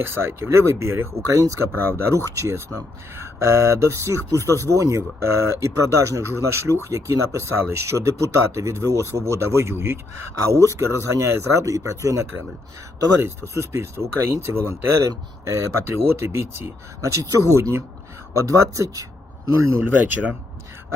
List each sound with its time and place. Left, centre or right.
0.0 s speech: right
13.5 s speech: right
19.8 s speech: right